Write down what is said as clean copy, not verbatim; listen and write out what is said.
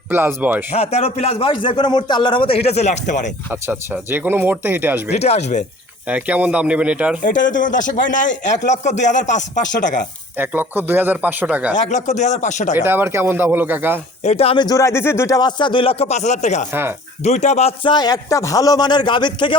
Plus বয়স। হ্যাঁ, 13 plus বয়স, যে কোনো মুহূর্তে আল্লাহর রহমতে হিটে চলে আসতে পারে। আচ্ছা আচ্ছা, যে কোনো মুহূর্তে হিটে আসবে। হিটে আসবে। কেমন দাম নেবেন এটার? এটা যদি কোনো দর্শক ভাই নাই, 1,02,500 টাকা। 1,02,500 টাকা। 1,02,500 টাকা। এটা আবার কেমন দাম হলো কাকা? এটা আমি জোড়াই দিচ্ছি, দুইটা বাচ্চা 2,05,000 টাকা। হ্যাঁ। দুইটা বাচ্চা একটা ভালো মানের গাভীর থেকে।